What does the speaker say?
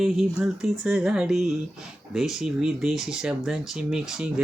ही भलतीच गाडी, देशी विदेशी शब्दांची मिक्सिंग.